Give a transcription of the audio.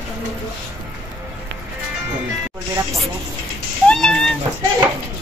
Volver a poner.